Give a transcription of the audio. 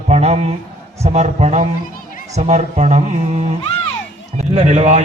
சமர்ப்பணம் சமர்ப்பணம் சமர்ப்பணம். நல்ல நிலவாய்.